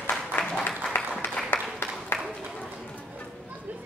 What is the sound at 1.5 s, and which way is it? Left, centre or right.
Applause, left.